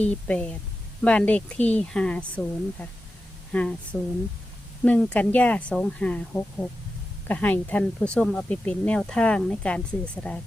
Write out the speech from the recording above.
48บ้านเลขที่50ค่ะ50 1 กันยา 2566ก็ให้ท่านผู้ชมเอาไปเป็นแนวทางในการซื้อสลาก